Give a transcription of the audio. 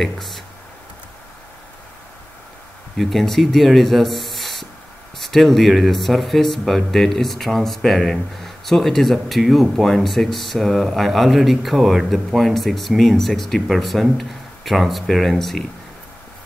You can see there is a still there is a surface, but that is transparent. So it is up to you. 0.6, I already covered the 0.6 means 60% transparency.